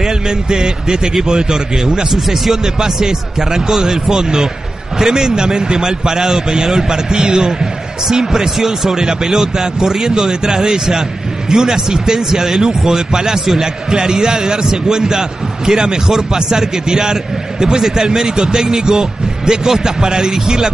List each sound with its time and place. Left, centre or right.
0.0 s speech: centre
2.1 s speech: centre
2.5 s speech: centre